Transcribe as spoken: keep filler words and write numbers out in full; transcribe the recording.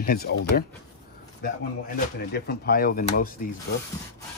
It's older. That one will end up in a different pile than most of these books.